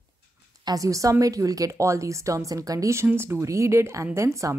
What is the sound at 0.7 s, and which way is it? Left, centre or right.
A woman's voice, right.